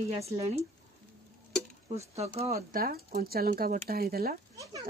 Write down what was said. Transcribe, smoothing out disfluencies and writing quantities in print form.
ହେଇ ଆସିଲାଣି। ପୋସ୍ତକ, ଅଦା, କଞ୍ଚା ଲଙ୍କା ବଟା ହେଇଥିଲା।